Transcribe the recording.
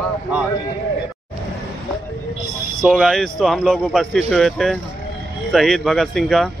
So guys, तो हम लोग उपस्थित हुए थे शहीद भगत सिंह का।